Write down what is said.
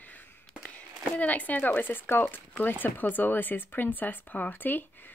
Okay, the next thing I got was this Galt glitter puzzle. This is Princess Party.